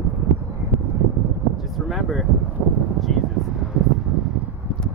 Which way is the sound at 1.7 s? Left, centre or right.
Centre.